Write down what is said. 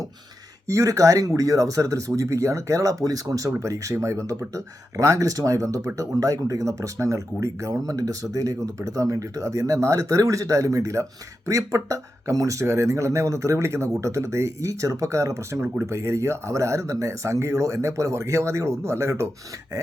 ഈ ഒരു കാര്യം കൂടി ഈ ഒരു അവസരത്തിൽ സൂചിപ്പിക്കുകയാണ്. കേരള പോലീസ് കോൺസ്റ്റബിൾ പരീക്ഷയുമായി ബന്ധപ്പെട്ട് റാങ്ക് ലിസ്റ്റുമായി ബന്ധപ്പെട്ട് ഉണ്ടായിക്കൊണ്ടിരിക്കുന്ന പ്രശ്നങ്ങൾ കൂടി ഗവൺമെൻറ്റിൻ്റെ ശ്രദ്ധയിലേക്ക് ഒന്ന് പെടുത്താൻ വേണ്ടിയിട്ട്, അത് എന്നെ നാല് തെറി വിളിച്ചിട്ടായാലും വേണ്ടിയില്ല. പ്രിയപ്പെട്ട കമ്മ്യൂണിസ്റ്റുകാരെ, നിങ്ങൾ എന്നെ വന്ന് തെറി വിളിക്കുന്ന കൂട്ടത്തിൽ ദേ ഈ ചെറുപ്പക്കാരുടെ പ്രശ്നങ്ങൾ കൂടി പരിഹരിക്കുക. അവരാരും തന്നെ സംഘികളോ എന്നെപ്പോലെ വർഗീയവാദികളോ ഒന്നും അല്ല കേട്ടോ.